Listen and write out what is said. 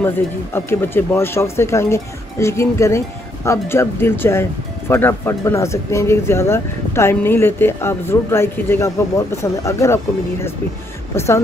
मज़े की, आपके बच्चे बहुत शौक़ से खाएंगे। यकीन करें आप जब दिल चाहे फटाफट बना सकते हैं, ये ज़्यादा टाइम नहीं लेते। आप ज़रूर ट्राई कीजिएगा, आपको बहुत पसंद है। अगर आपको मेरी रेसिपी पसंद।